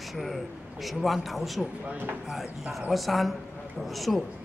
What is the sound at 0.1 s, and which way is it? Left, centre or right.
A man's voice, centre.